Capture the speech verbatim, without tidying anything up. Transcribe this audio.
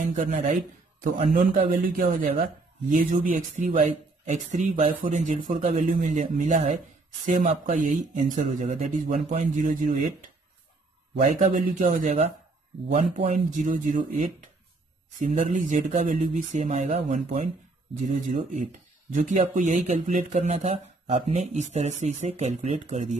करना, राइट। तो अननोन का वैल्यू क्या हो जाएगा, ये जो भी x three y x three y four and z four का वैल्यू मिला है सेम आपका यही आंसर हो जाएगा, that is one point zero zero eight. Y का वैल्यू क्या हो जाएगा one point zero zero eight, similarly z का वैल्यू भी सेम आएगा one point zero zero eight, जो कि आपको यही कैलकुलेट करना था, आपने इस तरह से इसे कैलकुलेट कर दिया।